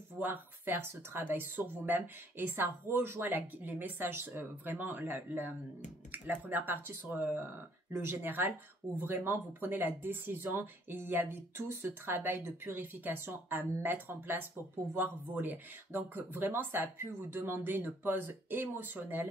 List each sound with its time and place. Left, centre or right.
0.2 s speech: right